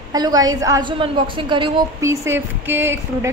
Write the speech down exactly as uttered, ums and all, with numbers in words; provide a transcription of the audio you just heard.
Hello guys, आज जो मैं अनबॉक्सिंग कर रही हूँ वो पी सेफ के एक प्रोडक्ट।